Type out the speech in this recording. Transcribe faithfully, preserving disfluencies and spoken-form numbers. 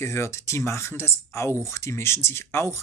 Gehört, die machen das auch, die mischen sich auch.